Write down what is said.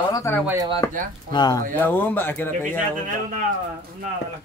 No te la voy a llevar ya. Ah. La bomba, es que la pedí Yo quisiera tener una de las